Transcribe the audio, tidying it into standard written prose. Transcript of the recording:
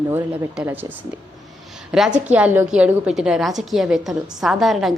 నోరెళ్లబెట్టేలా చేసింది. రాజకీయాల్లోకి అడుగుపెట్టిన రాజకీయవేత్తలు సాధారణంగా